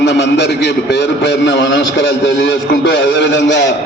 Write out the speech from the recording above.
అందరికీ పేరు పేరున నమస్కారాలు తెలియజేసుకుంటూ, అదేవిధంగా.